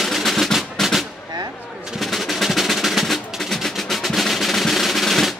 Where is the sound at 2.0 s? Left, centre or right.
Centre.